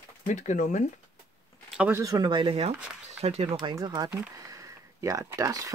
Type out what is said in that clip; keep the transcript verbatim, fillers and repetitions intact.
mitgenommen. Aber es ist schon eine Weile her. Es ist halt hier noch reingeraten. Ja, das